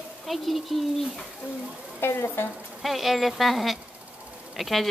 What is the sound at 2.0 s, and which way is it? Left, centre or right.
Speech, left.